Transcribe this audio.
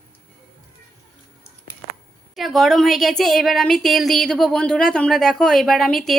এটা গরম হয়ে গেছে, এবার আমি তেল দিয়ে দেবো বন্ধুরা। তোমরা দেখো, এবার আমি তেল।